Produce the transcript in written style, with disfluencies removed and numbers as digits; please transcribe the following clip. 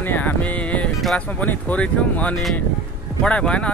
अनि हामी क्लासमा पनि थोरै थियौँ अनि पढाइ भएन।